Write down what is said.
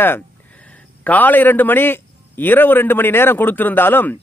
காலை 2 மணி இரவு 2 மணி நேரம் கொடுத்திருந்தாலும்.